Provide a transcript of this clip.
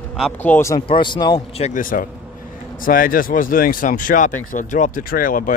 Up close and personal, check this out. So I just was doing some shopping, so I dropped the trailer, but